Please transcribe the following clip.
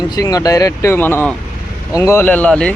నుంచి ఇంకా డైరెక్ట్ మనం ఒంగోలు వెళ్ళాలి.